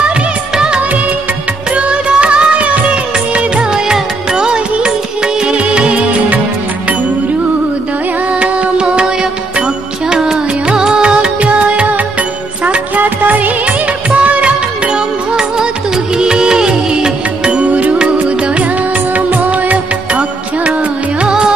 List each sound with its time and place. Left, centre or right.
1.8 s music: right
8.3 s music: right
14.1 s music of bollywood: right
14.9 s music: centre
17.6 s music: right
19.1 s music: right
21.2 s music: right